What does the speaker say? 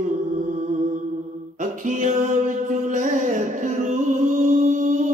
अखियां विचों लै अथरू।